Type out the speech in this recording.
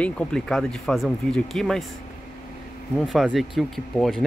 Bem complicado de fazer um vídeo aqui, mas vamos fazer aqui o que pode, né?